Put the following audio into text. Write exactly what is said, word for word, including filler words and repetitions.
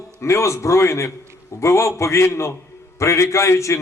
Неозброєних, вбивав повільно, прирікаючи.